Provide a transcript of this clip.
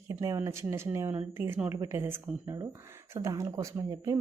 కింద ఏమైనా చిన్న చిన్న ఏమైనా ఉంటే తీసి నోట్లో పెట్టేసేసుకుంటున్నాడు. సో దానికోసం అని చెప్పి.